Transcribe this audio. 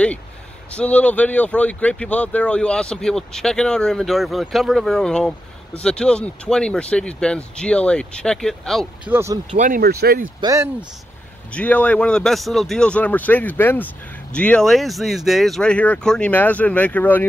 This is a little video for all you great people out there, all you awesome people checking out our inventory from the comfort of your own home. This is a 2020 Mercedes-Benz GLA. Check it out. 2020 Mercedes-Benz GLA, one of the best little deals on a Mercedes-Benz GLAs these days, right here at Courtenay Mazda in Vancouver, New